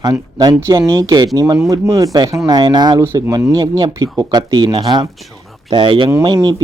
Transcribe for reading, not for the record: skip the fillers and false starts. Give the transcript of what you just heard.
Dungeon นี้ gate นี้มันมืดๆไปข้างในนะ รู้สึกมันเงียบๆผิดปกตินะครับ แต่ยังไม่มี